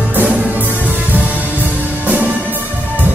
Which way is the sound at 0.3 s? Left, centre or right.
Right.